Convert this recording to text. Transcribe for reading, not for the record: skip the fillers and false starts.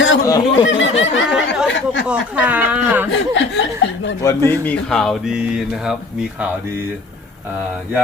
กกอกค่ะ วันนี้มีข่าวดีนะครับ มีข่าวดี ย่า